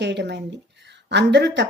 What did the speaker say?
చేయడమైంది. అందరూ.